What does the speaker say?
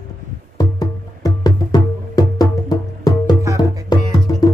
Kha bơ̆n kơ me.